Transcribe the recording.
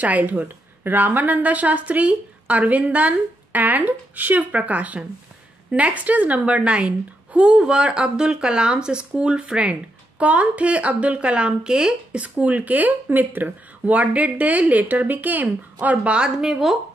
Childhood? Ramananda Shastri, Arvindan and Shiv Prakashan. Next is number 9. Who were Abdul Kalam's school friend? कौन थे अब्दुल कलाम के school के मित्र? What did they later became? और बाद में वो